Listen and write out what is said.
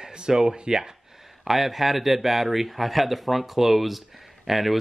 So yeah, I have had a dead battery. I've had the front closed, and it was